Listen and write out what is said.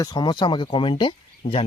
সমস্যা আমাকে কমেন্টে জানিও।